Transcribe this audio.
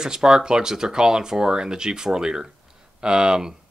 Different spark plugs that they're calling for in the Jeep 4-liter.